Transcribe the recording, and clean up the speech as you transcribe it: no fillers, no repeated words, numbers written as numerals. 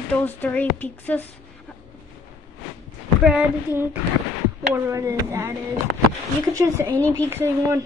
Those three pizzas. Bread, I think, or what is that is. You could choose any pizza you want.